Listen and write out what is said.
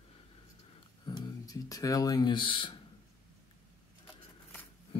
Detailing is